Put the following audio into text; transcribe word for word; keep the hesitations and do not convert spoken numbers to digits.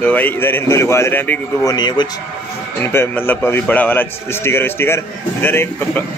तो भाई इधर हिंदू लिखवा दे रहे हैं अभी, क्योंकि वो नहीं है कुछ इन पे, मतलब अभी बड़ा वाला स्टिकर स्टिकर। इधर एक।